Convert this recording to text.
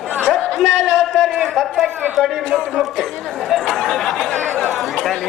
ಸತ್ ಮೇಲೆ ಹೇಳ್ತಾರಿ, ಸತ್ತಕ್ಕಿ ತೊಡಿ ಮುಟ್ಟಿ ಮುಟ್ಟಿ.